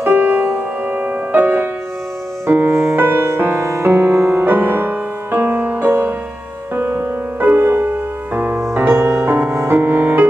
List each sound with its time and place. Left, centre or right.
0.0 s music: right